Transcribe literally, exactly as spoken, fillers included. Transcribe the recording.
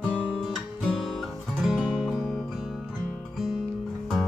(no speech)